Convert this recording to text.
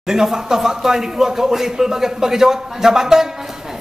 Dengan fakta-fakta yang dikeluarkan oleh pelbagai-pelbagai jabatan.